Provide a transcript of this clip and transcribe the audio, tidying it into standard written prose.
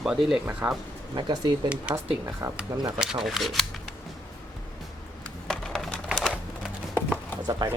Body เหล็กนะครับ magazine เป็นพลาสติกนะครับ น้ำหนักค่อนข้างโอเค เราจะไป